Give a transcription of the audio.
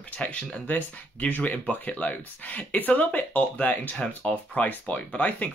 Protection, and this gives you it in bucket loads. It's a little bit up there in terms of price point, but I think